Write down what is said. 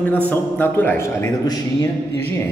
Iluminação naturais, além da duchinha e higiene.